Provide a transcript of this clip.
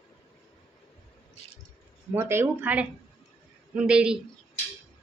મોત એવું ફાડે ઉંદેડી.